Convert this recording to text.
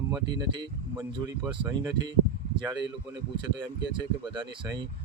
સંમતિ નથી, મંજૂરી પર સહી નથી. જ્યારે એ લોકોને પૂછે તો એમ કહે છે કે બધાની સહી.